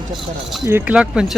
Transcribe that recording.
1,75,000.